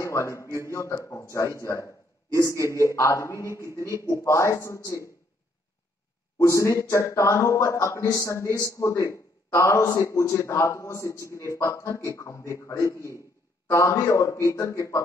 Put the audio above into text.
वाली पीढ़ियों तक पहुंचाई जाए। इसके लिए आदमी ने कितने उपाय सोचे। उसने चट्टानों पर अपने संदेश खोदे, तारों से ऊंचे धातुओं से चिकने पत्थर के खंभे खड़े किए, तांबे और पीतल के।